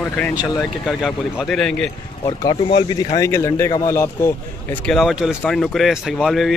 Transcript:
खड़े हैं, इंशाल्लाह एक एक करके आपको दिखाते रहेंगे और काटू माल भी दिखाएंगे, लंडे का माल आपको। इसके अलावा चोलिस्तानी नुकरे सहीवाल में भी।